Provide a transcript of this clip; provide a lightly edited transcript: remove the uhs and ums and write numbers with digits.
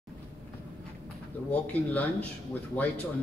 The walking lunge with weight on